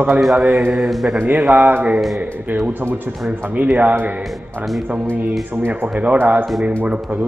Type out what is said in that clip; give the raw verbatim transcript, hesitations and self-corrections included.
Localidades veraniegas, que, que gusta mucho estar en familia, que para mí son muy, son muy acogedoras, tienen buenos productos.